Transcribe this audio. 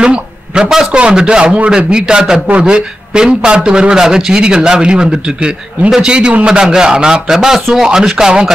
பிரபாஸ்கோ வந்துட்டு அவங்களோட வீட்டா தற்போது பெண் பார்த்து வருவதாக செய்திகள்லாம் வெளிவந்துட்டு இருக்கு. இந்த செய்தி உண்மைதாங்க. ஆனா பிரபாஸும் அனுஷ்காவும்